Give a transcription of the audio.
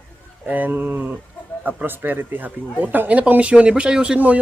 And a prosperity, Happy New Year. Putang ina, pang Miss Universe, ayusin mo.